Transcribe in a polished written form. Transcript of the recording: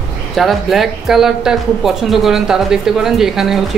যারা ব্ল্যাক কালারটা খুব পছন্দ করেন তারা দেখতে পারেন যে এখানে হচ্ছে।